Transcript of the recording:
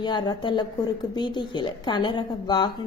ரத்தல குறுக்கு வீதியில் கனரக வாகன